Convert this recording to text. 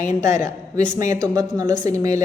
നയൻതാര വിസ്മയത്തുമ്പത്ത് എന്നുള്ള സിനിമയിൽ.